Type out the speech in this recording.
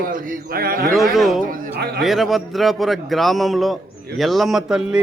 ఈరోజు వీరభద్రాపుర గ్రామంలో ఎల్లమ్మ తల్లి.